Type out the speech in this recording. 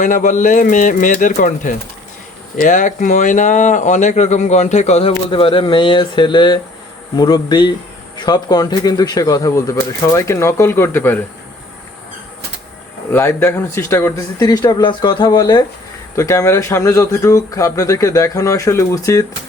ময়না বললে মেয়েদের কণ্ঠে। এক ময়না অনেক রকম কণ্ঠে কথা বলতে পারে, মেয়ে, ছেলে, মুরব্বী, সব কণ্ঠে কিন্তু সে কথা বলতে পারে, সবাইকে নকল করতে পারে। লাইভ দেখানোর চেষ্টা করতেছি, 30টা প্লাস কথা বলে। তো ক্যামেরার সামনে যতটুক আপনাদেরকে দেখানো আসলে উচিত।